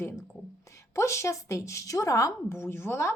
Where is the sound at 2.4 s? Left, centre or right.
Left.